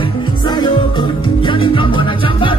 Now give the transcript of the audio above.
Sayoko, yani kama na chamba.